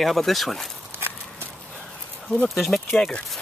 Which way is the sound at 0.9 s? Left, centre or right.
Right.